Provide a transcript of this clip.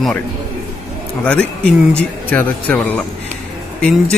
എന്ന് പറയും. അതായത് ഇഞ്ചി ചതച്ച വെള്ളം. ഇഞ്ചി.